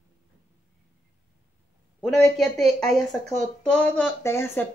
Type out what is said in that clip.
Una vez que ya te hayas sacado todo, te hayas